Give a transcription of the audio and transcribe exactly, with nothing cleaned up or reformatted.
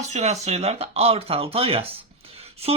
Rasyonel sayılarda artı altı yaz. Soru.